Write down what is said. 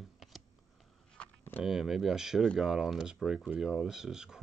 Man, maybe I should have got on this break with y'all. This is